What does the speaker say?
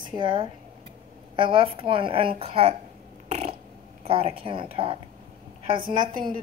Here. I left one uncut. God, I can't even talk. Has nothing to